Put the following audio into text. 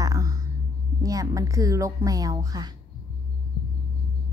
เนี่ยมันคือรกแมวค่ะ